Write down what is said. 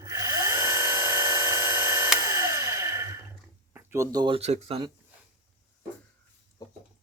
14 volt section.